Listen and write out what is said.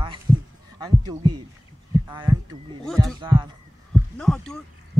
Angidukile. Hayi, angidukile, ngiyadlala. No, dude.